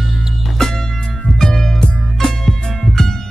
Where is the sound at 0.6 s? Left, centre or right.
Centre.